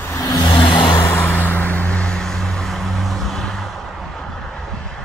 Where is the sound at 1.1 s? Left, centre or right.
Left.